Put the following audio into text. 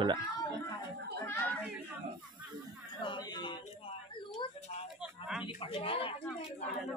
ละ